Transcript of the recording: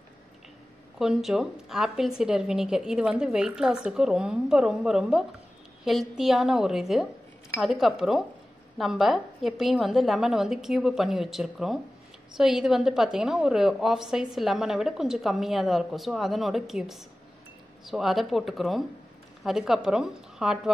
கொஞ்சம் apple cider vinegar. இது வந்து வெயிட் லாஸுக்கு ரொம்ப ரொம்ப ரொம்ப ஹெல்த்தியான ஒரு இது. அதுக்கப்புறம் நம்ம எப்பயும் வந்து லெமனை வந்து க்யூபு பண்ணி வச்சுருக்குறோம். ஸோ இது வந்து பார்த்திங்கன்னா ஒரு ஆஃப் சைஸ் லெமனை விட கொஞ்சம் கம்மியாக தான் இருக்கும். ஸோ அதனோட க்யூப்ஸ், ஸோ அதை போட்டுக்கிறோம். அதுக்கப்புறம் ஹாட்.